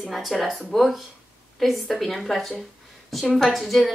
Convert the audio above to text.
În acela sub ochi. Rezistă bine, îmi place. Și îmi face gen.